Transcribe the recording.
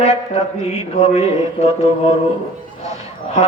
একটা দিন হবে তত বড়।